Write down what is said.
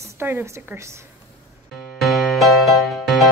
Dino stickers.